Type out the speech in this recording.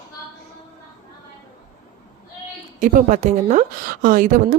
இப்போ பார்த்திங்கன்னா இதை வந்து